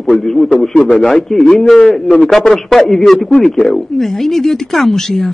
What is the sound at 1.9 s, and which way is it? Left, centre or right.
Speech, left.